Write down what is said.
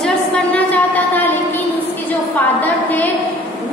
बनना चाहता था, लेकिन उसके जो फादर थे।